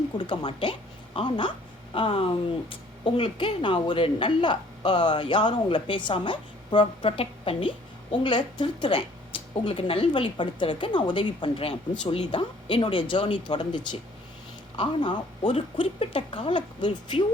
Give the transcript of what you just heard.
கொடுக்க மாட்டேன். ஆனால் உங்களுக்கு நான் ஒரு நல்லா யாரும் உங்களை பேசாமல் ப்ரொடெக்ட் பண்ணி உங்களை திருத்துறேன், உங்களுக்கு நல்வழிப்படுத்துறதுக்கு நான் உதவி பண்ணுறேன் அப்படின்னு சொல்லி தான் என்னுடைய ஜேர்னி தொடர்ந்துச்சு. ஆனால் ஒரு குறிப்பிட்ட கால ஒரு ஃபியூ